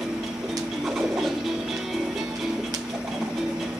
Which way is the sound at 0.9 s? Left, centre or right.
Centre.